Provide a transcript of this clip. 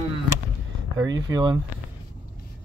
How are you feeling?